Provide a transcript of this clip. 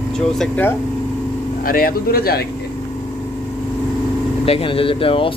জোস একটা। আরে এত দূরে যায়, দেখেন যেটা।